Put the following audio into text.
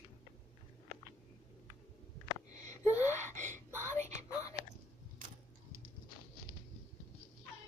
Ah, mommy, mommy.